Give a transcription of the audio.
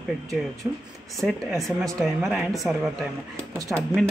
పెట్ చేయొచ్చు. Set SMS timer and server timer. First admin.